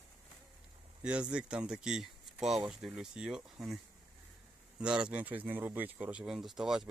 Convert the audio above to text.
Язик там такий впав, аж дивлюсь, йо. Вони. Зараз будемо щось з ним робити, коротше, будемо доставати.